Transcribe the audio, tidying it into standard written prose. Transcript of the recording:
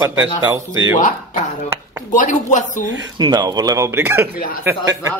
Pra testar o seu. Sua cara. Tu gosta de cupuaçu? Não, vou levar o brigadeiro. Graças a